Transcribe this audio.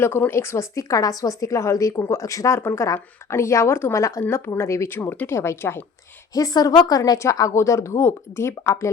करून एक स्वस्तिक काढा. स्वस्तिकला हळदी कुंकू अक्षता अर्पण करा आणि यावर तुम्हाला अन्नपूर्णा देवीची मूर्ती ठेवायची आहे. हे सर्व करण्याच्या अगोदर धूप दीप आपल्याला.